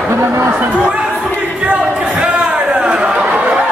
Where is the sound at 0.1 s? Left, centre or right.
Right.